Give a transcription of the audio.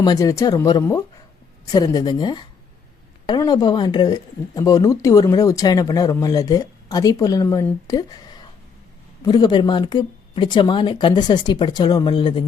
மஞ்சள் வச்சா ரொம்ப ரொம்ப சிறந்ததுங்க. சரவணபவான்ற நம்ம 101 முறை உச்சாரணம் பண்ணால் ரொம்ப நல்லது. அதே போல் நம்ம வந்துட்டு முருகப்பெருமானுக்கு பிடிச்சமான கந்த சஷ்டி படித்தாலும் ரொம்ப நல்லதுங்க.